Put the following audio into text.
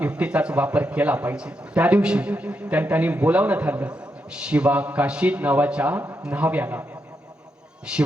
युक्तीचाच वापर केला पाहिजे. त्या दिवशी त्यांनी बोलावणं ठरलं शिवा काशीद नावाच्या न्हाव्याला. शिवा.